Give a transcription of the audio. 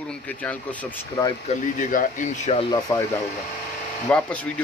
उनके चैनल को सब्सक्राइब कर लीजिएगा, इंशाअल्लाह फ़ायदा होगा। वापस वीडियो।